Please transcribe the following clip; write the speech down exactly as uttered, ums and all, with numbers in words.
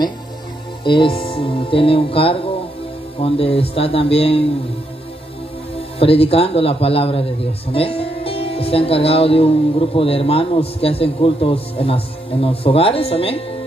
Es, tiene un cargo donde está también predicando la palabra de Dios. Amén. Está encargado de un grupo de hermanos que hacen cultos en, las, en los hogares. Amén.